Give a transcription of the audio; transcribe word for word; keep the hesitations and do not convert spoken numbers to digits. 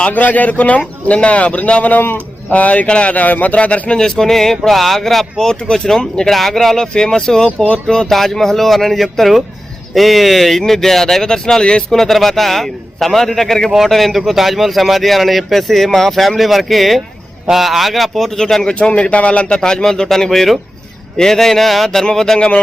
ఆగ్రా చేరుకున్నాం. నిన్న బృందావనం, ఆ, ఇక్కడ మథురా దర్శనం చేసుకొని ఇప్పుడు ఆగ్రా పోర్టుకు వచ్చినాం. ఇక్కడ ఆగ్రాలో ఫేమస్ పోర్టు తాజ్ మహల్ అని చెప్తారు. ఈ ఇన్ని దే- దైవ దర్శనాలు చేసుకున్న తర్వాత సమాధి దగ్గరికి పోవడం ఎందుకు, తాజ్ మహల్ సమాధి అని చెప్పేసి మా ఫ్యామిలీ వరకు ఆ, ఆగ్రా పోర్టు చూడటానికి వచ్చాం. మిగతా వాళ్ళంతా తాజ్ మహల్ చూడటానికి పోయారు. ఏదైనా ధర్మబద్ధంగా మనం.